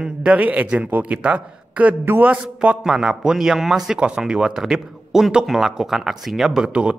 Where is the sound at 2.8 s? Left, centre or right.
Centre.